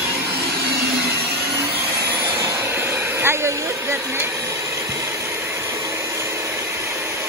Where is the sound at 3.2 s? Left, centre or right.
Right.